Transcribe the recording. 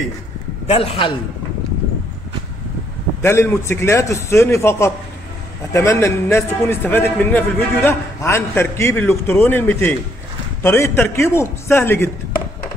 ده الحل، ده للموتوسيكلات الصيني فقط. أتمنى ان الناس تكون استفادت مننا في الفيديو ده عن تركيب اللوكترون ال 200. طريقة تركيبه سهل جدا.